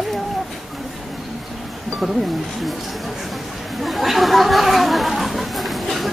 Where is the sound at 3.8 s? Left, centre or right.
Centre.